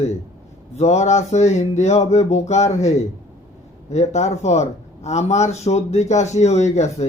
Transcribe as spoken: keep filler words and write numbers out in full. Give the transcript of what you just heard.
জ্বর আছে হিন্দি হবে বোকার হে। তারপর আমার সর্দি কাশি হয়ে গেছে।